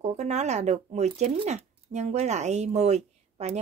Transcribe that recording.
Của cái nó là được 19 nè, nhân với lại 10 và nhân.